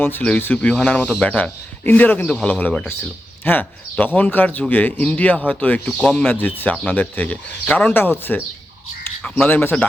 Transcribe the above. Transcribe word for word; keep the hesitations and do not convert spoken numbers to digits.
ছিল, ইউসুফ ইউহানার মতো ব্যাটার, ইন্ডিয়ারও কিন্তু ভালো ভালো ব্যাটার ছিল। হ্যাঁ, তখনকার যুগে ইন্ডিয়া হয়তো একটু কম ম্যাচ জিতছে আপনাদের থেকে, কারণটা হচ্ছে আপনাদের ম্যাচে।